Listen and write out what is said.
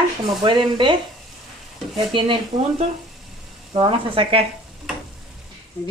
Como pueden ver, ya tiene el punto. Lo vamos a sacar.